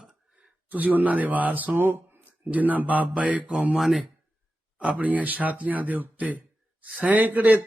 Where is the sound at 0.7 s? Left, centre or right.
Right.